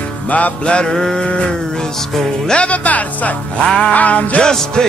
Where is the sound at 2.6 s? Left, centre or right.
Left.